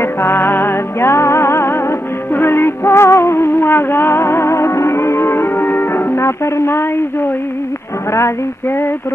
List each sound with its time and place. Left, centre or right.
0.0 s music: left
8.1 s female singing: left